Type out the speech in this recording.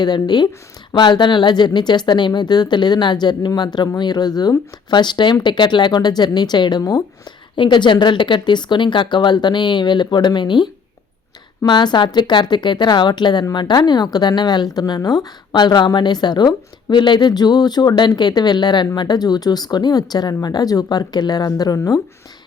లేదండి. వాళ్ళతో ఎలా జర్నీ చేస్తాను ఏమవుతుందో తెలియదు. నా జర్నీ మాత్రము ఈరోజు first time ticket లేకుండా జర్నీ చేయడము. ఇంకా జనరల్ టికెట్ తీసుకొని ఇంకా అక్క వాళ్ళతోనే వెళ్ళిపోవడమేని. మా సాత్విక్ కార్తిక్ అయితే రావట్లేదు అనమాట. నేను ఒక్కదాన్నే వెళ్తున్నాను, వాళ్ళు రామనేశారు. వీళ్ళైతే జూ చూడడానికి అయితే వెళ్ళారనమాట. జూ చూసుకొని వచ్చారనమాట. జూ పార్క్కి వెళ్ళారు అందరూ.